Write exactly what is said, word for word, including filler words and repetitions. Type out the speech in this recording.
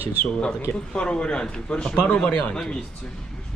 Що воно таке? Так, ну тут пару варіантів. Перший А пару варіантів. На місці.